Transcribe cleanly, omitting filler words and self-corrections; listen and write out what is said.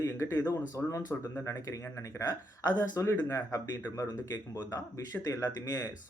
என்கிட்ட ஏதோ ஒண்ணு சொல்லணும்னு சொல்லிட்டு வந்து நினைக்கிறீங்கன்னு நினைக்கிறேன். அத சொல்லிடுங்க அப்படின்ற மாரி வந்து கேட்கும்போது தான், விஷயத்த எல்லாத்தையுமே.